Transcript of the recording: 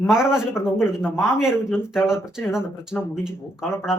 மகர ராசியில பிறந்த உங்களுக்கு இந்த மாமியார் வீட்டுல இருந்து தேவையில்லாத பிரச்சனை இருந்தா அந்த பிரச்சனை முடிஞ்சு போகும். கவலைப்படாம.